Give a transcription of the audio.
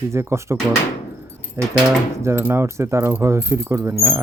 কি যে কষ্টকর, এটা যারা না উঠছে তারা ওভাবে ফিল করবেন না।